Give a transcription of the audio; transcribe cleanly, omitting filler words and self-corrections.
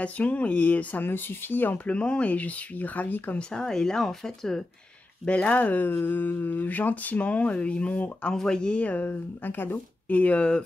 Et ça me suffit amplement et je suis ravie comme ça. Et là, en fait, ben là, gentiment, ils m'ont envoyé un cadeau. Et